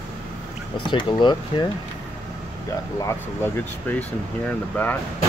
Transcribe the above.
Let's take a look here. Got lots of luggage space in here in the back.